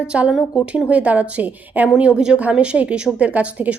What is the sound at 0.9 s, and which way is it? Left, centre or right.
Speech, right.